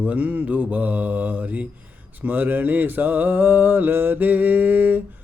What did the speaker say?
ಒಂದು ಬಾರಿ ಸ್ಮರಣೆ ಸಾಲದೆ.